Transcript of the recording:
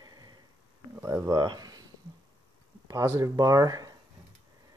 I'll have a positive bar.